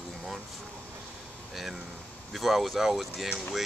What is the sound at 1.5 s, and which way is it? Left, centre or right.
Speech, centre.